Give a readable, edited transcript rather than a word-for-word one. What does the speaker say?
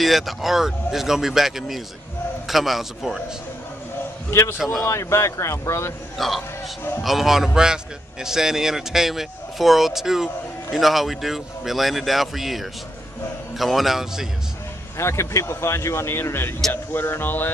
That the art is going to be back in music. Come out and support us. Give us a little on your background, brother. Oh, Omaha, Nebraska, Insanity Entertainment, 402. You know how we do. Been laying it down for years. Come on out and see us. How can people find you on the internet? You got Twitter and all that?